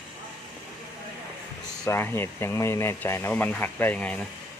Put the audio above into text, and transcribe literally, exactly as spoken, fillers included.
สาเหตุยังไม่แน่ใจนะว่ามันหักได้ยังไงนะ